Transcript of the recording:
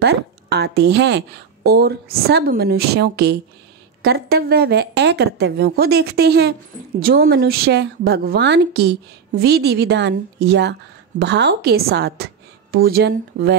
पर आते हैं और सब मनुष्यों के कर्तव्य व अकर्तव्यों को देखते हैं। जो मनुष्य भगवान की विधि विधान या भाव के साथ पूजन व